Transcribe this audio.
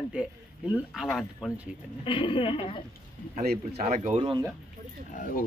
అంటే అలాంటి పనులు చేయకండి. అలా ఇప్పుడు చాలా గౌరవంగా.